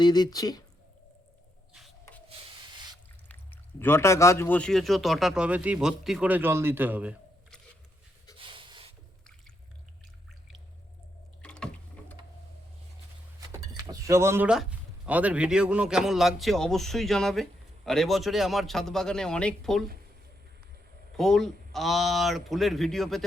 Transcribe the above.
দিয়ে দিচ্ছি। যটা গাছ বসিয়েছো তটা টবেতেই ভর্তি করে জল দিতে হবে। সো বন্ধুরা, আমাদের ভিডিওগুলো কেমন লাগছে অবশ্যই জানাবে। আর এবছরে আমার ছাদ বাগানে অনেক ফুল আর ফুলের ভিডিও পেতে।